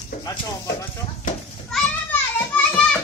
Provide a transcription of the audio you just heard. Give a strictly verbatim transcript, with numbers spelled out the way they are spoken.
नाचो नाचो.